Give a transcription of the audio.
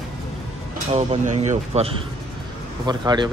और अपन जाएंगे ऊपर, ऊपर गाड़ियों।